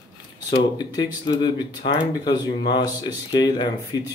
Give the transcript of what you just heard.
So it takes a little bit time because you must scale and fit.